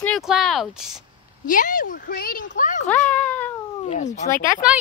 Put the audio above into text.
New clouds. Yay, we're creating clouds. Clouds. Yes, like that's not